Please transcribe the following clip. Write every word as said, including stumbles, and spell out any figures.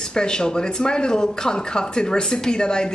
Special, but it's my little concocted recipe that I did.